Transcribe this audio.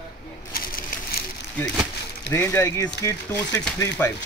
ये देखिए रेंज आएगी इसकी 2635।